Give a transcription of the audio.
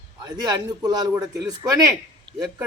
అది అన్ని కులాలు కూడా తెలుసుకొని ఎక్కడ.